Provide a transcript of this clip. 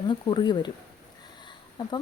അങ്ങ് കുറുകി വരും. അപ്പം.